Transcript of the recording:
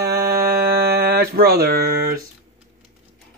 Brothers.